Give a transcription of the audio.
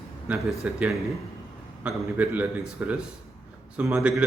నా పేరు సత్య అండి. మా కంపెనీ పేరు learning squirrels. So మా దగ్గర